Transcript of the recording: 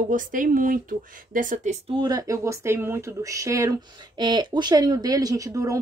Eu gostei muito dessa textura, eu gostei muito do cheiro. O cheirinho dele, gente, durou um